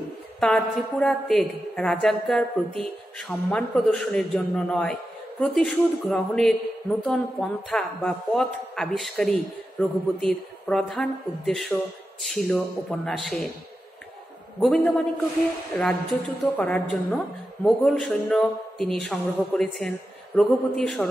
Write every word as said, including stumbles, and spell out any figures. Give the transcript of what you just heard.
তাঁর ত্রিপুরা ত্যাগ রাজাজ্ঞার প্রতি সম্মান প্রদর্শনের জন্য নয়, প্রতিশোধ গ্রহণের নূতন পন্থা বা পথ আবিষ্কারই রঘুপতির প্রধান উদ্দেশ্য ছিল উপন্যাসে। গোবিন্দমাণিক্যকে রাজ্যচ্যুত করার জন্য মোগল সৈন্য তিনি সংগ্রহ করেছেন। রঘুপতি।